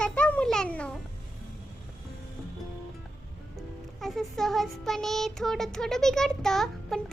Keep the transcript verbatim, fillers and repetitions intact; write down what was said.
आता मुलांना असं सहजपणे थोडं थोडं बिघडतं, पण.